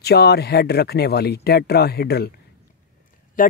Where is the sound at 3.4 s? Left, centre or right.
Left.